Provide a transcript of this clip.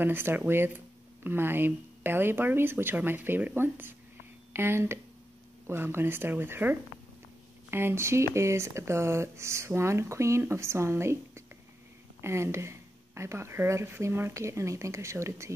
Gonna start with my ballet Barbies, which are my favorite ones. And, well, I'm gonna start with her. And she is the Swan Queen of Swan Lake. And I bought her at a flea market, and I think I showed it to